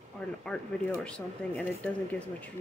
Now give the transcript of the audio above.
or an art video or something, and it doesn't get as much views.